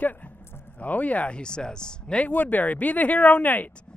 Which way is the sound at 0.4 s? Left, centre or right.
Left.